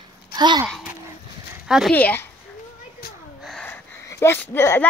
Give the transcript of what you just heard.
Up here. Yes, that.